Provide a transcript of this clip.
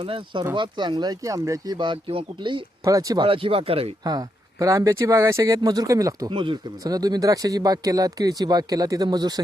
सर्वात चांगलं आहे की आंब्याची बाग किंवा कुठलीही फळाची बाग. फळाची बाग करावी. हां, पण आंब्याची बाग अशा घेत मजूर कमी लागतो. मजूर कमी. समजा तुम्ही द्राक्षाची बाग केलात, केळीची बाग केला, तिथं मजूर.